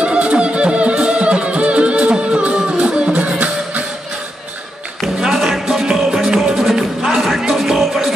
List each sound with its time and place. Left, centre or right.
0.0 s music: right
5.0 s music: centre